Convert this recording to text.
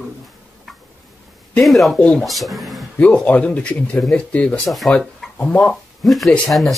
Demirəm olmasın. Yox, aydındır ki, internetdir və s. Amma mütləq sənin.